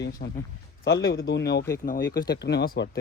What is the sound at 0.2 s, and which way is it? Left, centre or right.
Speech, left.